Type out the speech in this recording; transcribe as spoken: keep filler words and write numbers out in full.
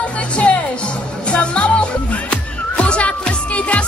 Tečeš za malou. Pořád tleskejte.